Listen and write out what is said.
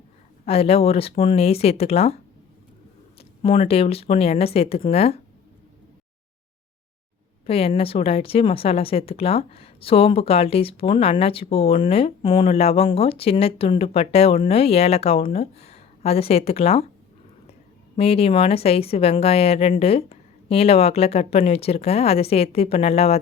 அதில் ஒரு ஸ்பூன் நெய் சேர்த்துக்கலாம். 3 டேபிள் ஸ்பூன் எண்ணெய் சேர்த்துக்குங்க. இப்போ எண்ணெய் சூடாயிடுச்சு, மசாலா சேர்த்துக்கலாம். சோம்பு 1/4 டீஸ்பூன், அன்னாச்சி பூ 1, 3 லவங்கம், சின்ன துண்டு பட்டை 1, ஏலக்காய் 1, அதை சேர்த்துக்கலாம். மீடியமான சைஸு வெங்காயம் 2 நீல வாக்கில் கட் பண்ணி வச்சுருக்கேன். அதை சேர்த்து இப்போ நல்லா.